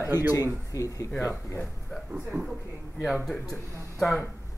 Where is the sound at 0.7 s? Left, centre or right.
Left.